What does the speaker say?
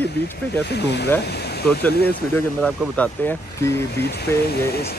बीच पे कैसे घूम रहा है। तो चलिए इस वीडियो के अंदर आपको बताते हैं कि बीच पे ये इस